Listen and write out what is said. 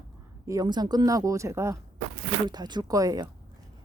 이 영상 끝나고 제가 물을 다 줄 거예요.